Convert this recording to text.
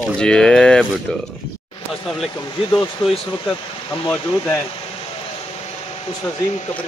जी भुट्टो। अस्सलाम वालेकुम जी दोस्तों, इस वक्त हम मौजूद हैं उस अजीम कब्र।